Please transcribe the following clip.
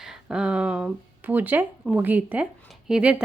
ಪೂಜೆ ಮುಗಿಯುತ್ತೆ. ಇದೇ.